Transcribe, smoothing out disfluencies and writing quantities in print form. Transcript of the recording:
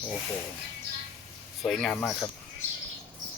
โอ้โห สวยงามมากครับ